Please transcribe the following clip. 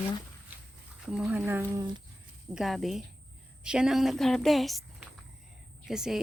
Kumuha ng gabi. Siya na ang nag-harvest. Kasi